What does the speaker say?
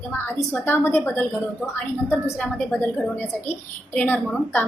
तेव्हा आधी स्वतःमध्ये बदल घडवतो आणि नंतर दुसऱ्यामध्ये बदल घडवण्यासाठी ट्रेनर म्हणून काम.